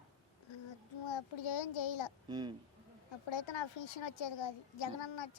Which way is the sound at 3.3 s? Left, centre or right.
Left.